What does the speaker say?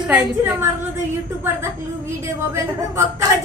Style. ಮರ್ಲದ YouTuber ದಕ್ಲು video mobile ಬೊಕ್ಕಲ.